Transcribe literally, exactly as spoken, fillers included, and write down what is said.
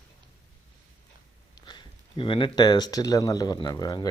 ഇവന് ടേസ്റ്റ് ഇല്ല എന്നല്ല പറഞ്ഞ. വേഗം.